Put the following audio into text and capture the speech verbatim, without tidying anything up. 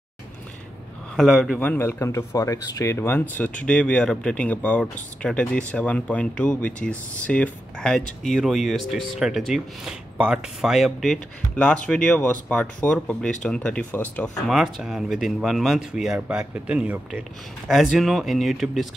Hello everyone, welcome to Forex Trade One. So today we are updating about strategy seven point two, which is safe hedge Euro U S D strategy part five update. Last video was part four, published on thirty-first of March, and within one month we are back with the new update. As you know, in YouTube description